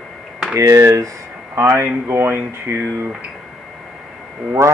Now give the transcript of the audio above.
Is I'm going to run.